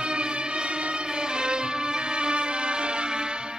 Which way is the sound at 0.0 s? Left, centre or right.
Right.